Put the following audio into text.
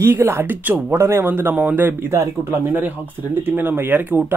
Eagle அடிச்ச உடனே வந்து நம்ம வந்து இதை இறக்கி விட்டுலாம். மினரி ஹாக்ஸ் ரெண்டுத்தையுமே நம்ம இறக்கி விட்டு.